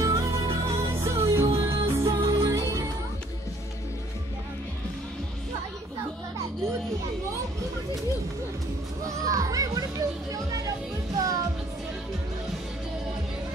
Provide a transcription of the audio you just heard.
Wait, what if you fill that up with?